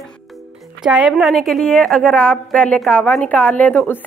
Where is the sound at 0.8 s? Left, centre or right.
Centre; by 4.0 s left.